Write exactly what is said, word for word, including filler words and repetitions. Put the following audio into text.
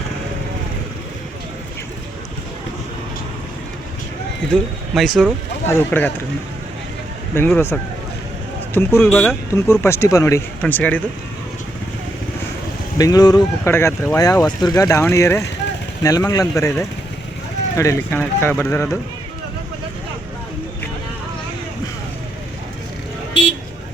ಇದು ಮೈಸೂರು, ಅದು ಉಕ್ಕಡಗಾತ್ರಿ. ಬೆಂಗಳೂರು ಹೊಸ ತುಮಕೂರು ವಿಭಾಗ, ತುಮಕೂರು ಫಸ್ಟ್ ಡಿಪೋ ನೋಡಿ ಫ್ರೆಂಡ್ಸ್ ಗಾಡಿದು. ಬೆಂಗಳೂರು ಉಕ್ಕಡಗಾತ್ರಿ ವಯಾ ಹೊಸದುರ್ಗ, ದಾವಣಗೆರೆ, ನೆಲಮಂಗಲ ಅಂತ ಬೇರೆ ಇದೆ ನೋಡಿ. ಇಲ್ಲಿ ಕಾಣ ಬರ್ದಿರೋದು.